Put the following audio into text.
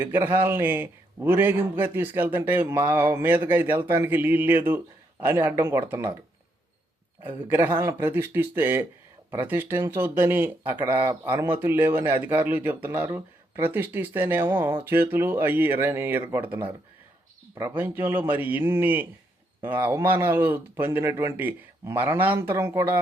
విగ్రహాలని ఊరేగింపుగా తీసుకెళ్తుంటే మా మీదుగా ఇది వెళ్తానికి వీలు లేదు అని అడ్డం కొడుతున్నారు. విగ్రహాలను ప్రతిష్ఠిస్తే ప్రతిష్ఠించొద్దని అక్కడ అనుమతులు లేవని అధికారులు చెప్తున్నారు. ప్రతిష్ఠిస్తేనేమో చేతులు అవి ఇరగొడుతున్నారు. ప్రపంచంలో మరి ఇన్ని అవమానాలు పొందినటువంటి మరణాంతరం కూడా.